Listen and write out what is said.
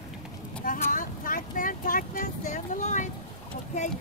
Pac-Man, Pac-Man, stay on the line. Okay.